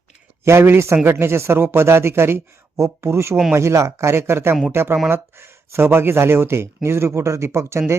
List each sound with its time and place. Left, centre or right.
0.4 s speech: right